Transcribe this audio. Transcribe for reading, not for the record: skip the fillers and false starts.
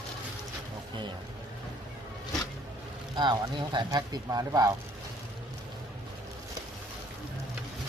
โอเค อ้าว อันนี้ของใส่แพ็คติดมาหรือเปล่า